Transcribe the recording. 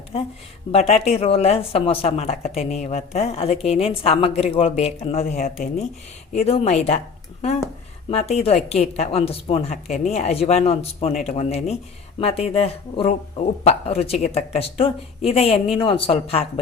ಬಟಾಟಿ ರೋಲ ಸಮೋಸ ಮಾಡಾಕತ್ತೇನಿ ಇವತ್ತು. ಅದಕ್ಕೆ ಏನೇನು ಸಾಮಗ್ರಿಗಳು ಬೇಕು ಅನ್ನೋದು ಹೇಳ್ತೇನೆ. ಇದು ಮೈದಾ, ಮತ್ತು ಇದು ಅಕ್ಕಿ ಹಿಟ್ಟು ಒಂದು ಸ್ಪೂನ್ ಹಾಕೇನಿ, ಅಜ್ವಾನ್ ಒಂದು ಸ್ಪೂನ್ ಇಟ್ಕೊಂಡೇನಿ, ಮತ್ತು ಇದು ಉಪ್ಪು ರುಚಿಗೆ ತಕ್ಕಷ್ಟು, ಇದು ಎಣ್ಣೆನೂ ಒಂದು ಸ್ವಲ್ಪ ಹಾಕ್ಬೇಕು.